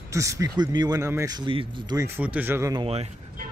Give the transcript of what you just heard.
to speak with me when I'm actually doing footage. I don't know why.